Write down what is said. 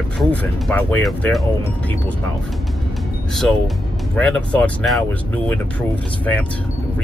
Proven by way of their own people's mouth. So Random Thoughts now is new and improved, it's vamped,